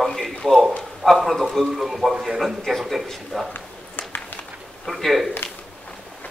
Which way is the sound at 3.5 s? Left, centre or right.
Left.